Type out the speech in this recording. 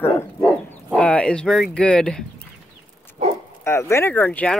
Is very good. Vinegar in general.